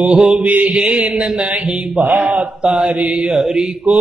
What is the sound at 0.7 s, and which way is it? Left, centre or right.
Mantra, centre.